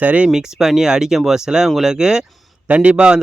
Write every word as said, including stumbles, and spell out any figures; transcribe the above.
சரி மிக்ஸ் பண்ணி அடிக்கும் போதில் உங்களுக்கு கண்டிப்பாக வந்து.